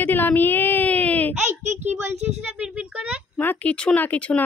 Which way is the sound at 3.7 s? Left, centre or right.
Centre.